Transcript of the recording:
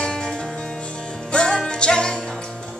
But Jack.